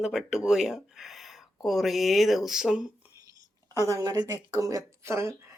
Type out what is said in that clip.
പെട്ടുപോയാൽ കുറേ ദിവസം അതങ്ങനെ നിൽക്കും. എത്ര.